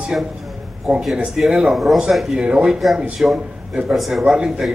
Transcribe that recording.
Con quienes tienen la honrosa y heroica misión de preservar la integridad.